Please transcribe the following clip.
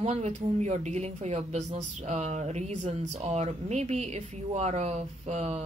With whom you're dealing for your business reasons, or maybe if you are a